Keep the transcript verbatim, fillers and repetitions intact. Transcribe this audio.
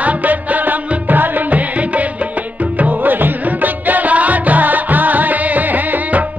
पे करम करने के लिए वो हिंद के राजा आए हैं।